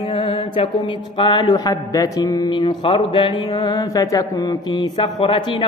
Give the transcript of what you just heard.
تك مثقال حبة من خردل فتكن في صخرة.